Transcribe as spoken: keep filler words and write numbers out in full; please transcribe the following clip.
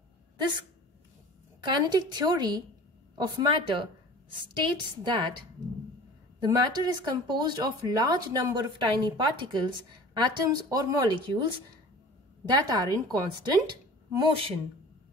This kinetic theory of matter states that the matter is composed of large number of tiny particles, atoms or molecules that are in constant motion.